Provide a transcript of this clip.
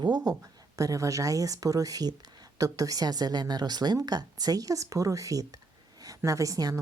Переважає спорофіт, тобто вся зелена рослинка – це є спорофіт. На весняну